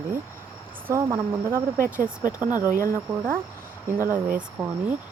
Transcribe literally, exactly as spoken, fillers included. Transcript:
So మనం ముందుగా prepare చేసి పెట్టుకున్న రొయ్యలను కూడా ఇందులో వేసుకొని.